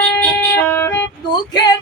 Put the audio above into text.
দুঃখে।